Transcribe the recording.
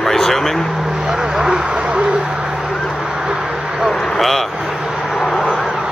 Am I zooming? Ah.